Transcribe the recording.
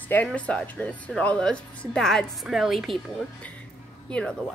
And misogynists and all those bad, smelly people. You know the ones.